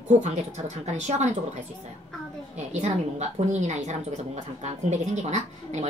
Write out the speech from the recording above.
그 관계조차도 잠깐은 쉬어가는 쪽으로 갈 수 있어요. 아, 네. 예, 이 사람이 뭔가 본인이나 이 사람 쪽에서 뭔가 잠깐 공백이 생기거나 아니면.